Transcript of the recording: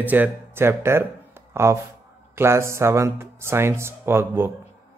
Chapter of class 7th science workbook.